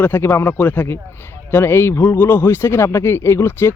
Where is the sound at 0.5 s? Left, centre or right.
Left.